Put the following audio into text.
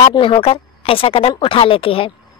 में होकर ऐसा कदम उठा लेती है।